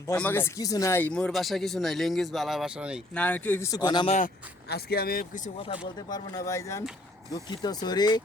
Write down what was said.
আমার কাছে কিছু নাই, মোর বাসা কিছু নাই, ল্যাঙ্গুয়েজ বালা ভাষা নেই। না, কিছু। আমার আজকে আমি কিছু কথা বলতে পারবো না ভাইজান, দুঃখিত, সরি।